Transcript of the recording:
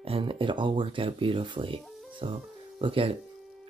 And it all worked out beautifully. So look at it.